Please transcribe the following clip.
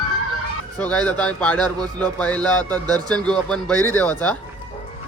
So guys, आता आम्ही पाड्यावर पोहोचलो. पहिला आता दर्शन घेऊ आपण बैरी देवाचा.